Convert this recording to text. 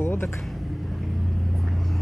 Лодок.